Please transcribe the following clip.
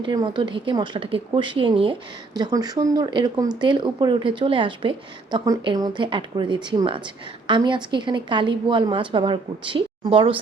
মিনিটের মতো ঢেকে মশলাটাকে কষিয়ে নিয়ে যখন সুন্দর এরকম তেল উপরে উঠে চলে আসবে তখন এর মধ্যে অ্যাড করে দিচ্ছি মাছ। আমি আজকে এখানে কালিবোয়াল মাছ ব্যবহার করছি। বড়।